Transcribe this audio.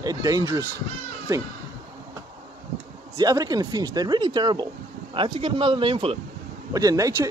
A dangerous thing. The African finch, they're really terrible. I have to get another name for them. But yeah, nature.